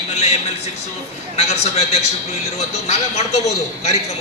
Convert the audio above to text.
MLA, MLCs, ನಗರಸಭೆ ಅಧ್ಯಕ್ಷರು ಇಲ್ಲಿರುವಂಥದ್ದು ನಾವೇ ಮಾಡ್ಕೋಬೋದು ಕಾರ್ಯಕ್ರಮ.